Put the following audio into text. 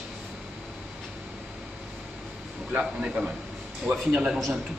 Donc là, on est pas mal. On va finir d'allonger un tout